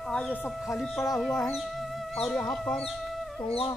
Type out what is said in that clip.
आज ये सब खाली पड़ा हुआ है और यहाँ पर कौवा।